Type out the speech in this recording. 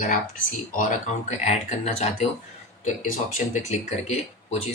अगर आप किसी और अकाउंट को ऐड करना चाहते हो तो इस ऑप्शन पे क्लिक करके वो चीज़।